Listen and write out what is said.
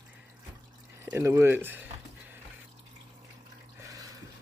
In the woods.